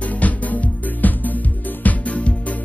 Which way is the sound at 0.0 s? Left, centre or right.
Left.